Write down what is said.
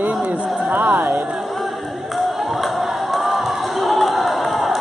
Game is tied.